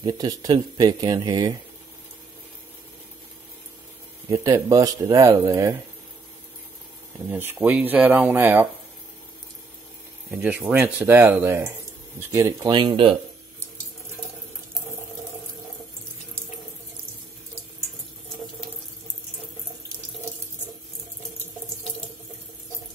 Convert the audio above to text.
Get this toothpick in here. Get that busted out of there. And then squeeze that on out. And just rinse it out of there. Just get it cleaned up.